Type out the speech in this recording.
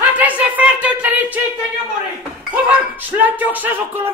Hát ezzel fertőtlenítsék, te nyomorék! Hova slattyogsz azokkal a